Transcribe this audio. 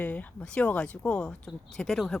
한번 씌워가지고 좀 제대로